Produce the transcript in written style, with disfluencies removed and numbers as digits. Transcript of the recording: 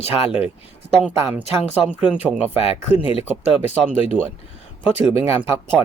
ชาติเลย ต้องตามช่างซ่อมเครื่องชงกาแฟขึ้นเฮลิคอปเตอร์ไปซ่อมโดยด่วน เพราะถือเป็นงานพักผ่อน